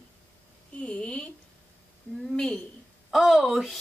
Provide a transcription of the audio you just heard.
He, me. Oh,